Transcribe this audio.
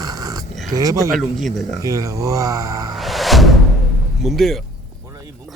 대박이다. 진짜 빨리 움직인다. 자. 예, 와. 뭔데요? 몰라, 이.